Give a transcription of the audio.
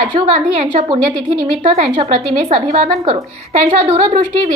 राजीव गांधी यांच्या पुण्यतिथीनिमित्त त्यांच्या प्रतिमेस अभिवादन करून त्यांच्या दूरदृष्टी.